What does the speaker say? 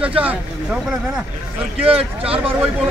Circuit 4 बारवाई.